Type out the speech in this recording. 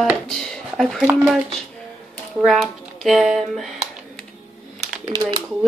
But I pretty much wrapped them in like